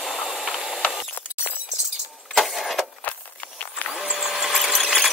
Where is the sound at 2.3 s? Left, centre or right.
Centre.